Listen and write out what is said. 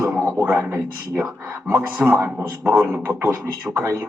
У реальних діях максимальну збройну потужність України.